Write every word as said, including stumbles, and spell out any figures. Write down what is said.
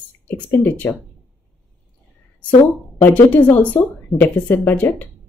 expenditure. So budget is also deficit budget.